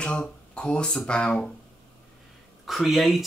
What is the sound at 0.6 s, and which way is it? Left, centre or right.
Speech, centre.